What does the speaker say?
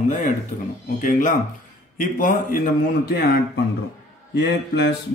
எடுத்துக்கணும். ஓகேங்களா? இப்போ இந்த மூணுத்தையும் ஆட் பண்ணுறோம். A plus.